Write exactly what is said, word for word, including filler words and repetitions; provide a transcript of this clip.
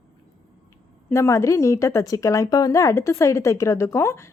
இந்த மாதிரி நீட்டாக தச்சிக்கலாம். இப்போ வந்து அடுத்த சைடு தைக்கிறதுக்கும்.